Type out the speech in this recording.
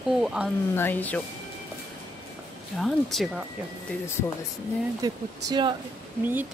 光案内所、ランチがやってるそうですね。で、こちら右手。